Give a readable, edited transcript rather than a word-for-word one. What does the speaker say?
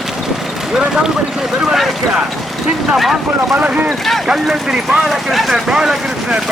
இரண்டாவது பரிசை பெறுவதற்கு சின்ன மாங்குளம் அழகு கல்லந்திரி பாலகிருஷ்ணன். பாலகிருஷ்ணன்.